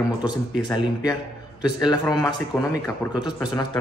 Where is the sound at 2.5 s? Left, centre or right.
Centre.